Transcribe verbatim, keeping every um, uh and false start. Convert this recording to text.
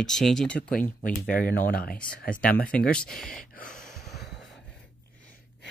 Change into green with your very own eyes. I snap my fingers.